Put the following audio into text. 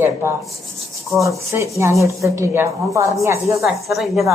കേട്ടാ. കുറച്ച് ഞാൻ എടുത്തിട്ടില്ല. അവൻ പറഞ്ഞ അധികം കച്ചറ ഇല്ല.